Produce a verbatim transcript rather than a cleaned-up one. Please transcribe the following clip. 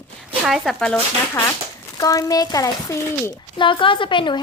พายสับปะรดนะคะ ก้อนเมฆกาแล็กซี่ แล้วก็จะเป็นหนู